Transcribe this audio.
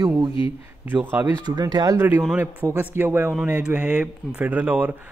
होगी। जो काबिल स्टूडेंट है, ऑलरेडी उन्होंने फोकस किया हुआ है, उन्होंने जो है फेडरल और।